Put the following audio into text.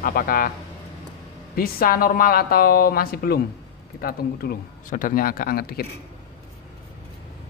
Apakah bisa normal atau masih belum? Kita tunggu dulu. Soldernya agak anget dikit.